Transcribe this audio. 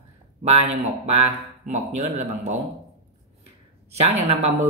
3 nhân 1 3, 1 nhớ là bằng 4. 6 nhân 5 30.